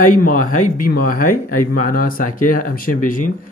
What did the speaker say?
A ما هي، B ما هي، اي بمعنى ساكي امشين بيجين.